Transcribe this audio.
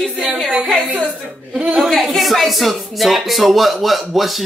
Okay, sister. Okay, so what's your